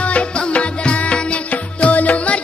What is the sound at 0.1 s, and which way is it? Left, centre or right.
Music, left.